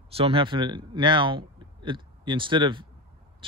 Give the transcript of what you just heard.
So I'm having to now, instead of